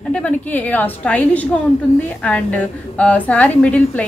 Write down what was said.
అంటే మనకి స్టైలిష్గా ఉంటుంది. And sari middle plain.